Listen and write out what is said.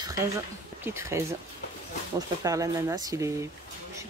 Fraise, petite fraise. Moi, je préfère l'ananas, il est, je sais